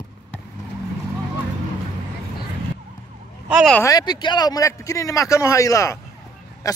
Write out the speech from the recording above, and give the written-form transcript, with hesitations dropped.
Olha lá, o Raí é pequeno, olha lá, o moleque pequenininho marcando o Raí lá. É.